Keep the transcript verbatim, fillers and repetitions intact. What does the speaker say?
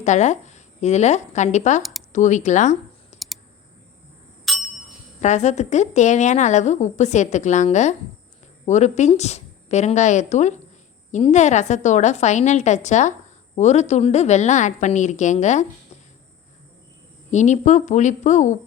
தழை இதில் கண்டிப்பாக தூவிக்கலாம். ரசத்துக்கு தேவையான அளவு உப்பு சேர்த்துக்கலாங்க. ஒரு பிஞ்ச் பெருங்காயத்தூள். இந்த ரசத்தோட ஃபைனல் டச்சாக ஒரு துண்டு வெல்லம் ஆட் பண்ணியிருக்கேங்க. இனிப்பு, புளிப்பு, உப்பு.